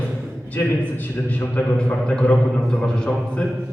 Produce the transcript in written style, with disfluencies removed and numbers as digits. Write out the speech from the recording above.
1974 roku nam towarzyszący.